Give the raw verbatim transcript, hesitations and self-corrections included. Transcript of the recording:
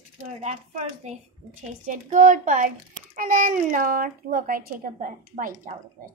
Good. At first they tasted good, but and then not. Look, I take a bite out of it.